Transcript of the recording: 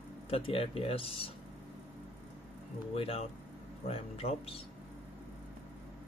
30 FPS without frame drops.